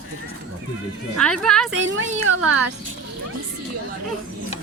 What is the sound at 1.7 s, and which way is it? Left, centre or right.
Speech, right.